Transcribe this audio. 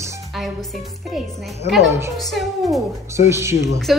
Ah, eu gostei dos três, né? É cada um com o seu estilo.